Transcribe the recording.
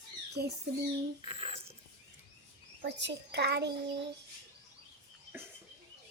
કેસરી, પછી કાળી.